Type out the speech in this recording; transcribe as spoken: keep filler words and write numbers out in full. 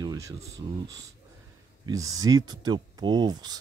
Jesus. Visita o teu povo,